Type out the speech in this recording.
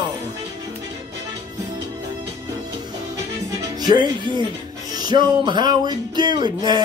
Shake it, show 'em how we do it now.